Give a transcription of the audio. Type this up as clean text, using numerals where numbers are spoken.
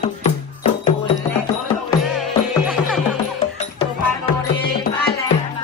อบอุ่นและคนบุรี สุพรรณบุรีบ้านแหลม